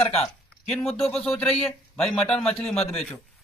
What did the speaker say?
सरकार किन मुद्दों पर सोच रही है? भाई मटन मछली मत बेचो।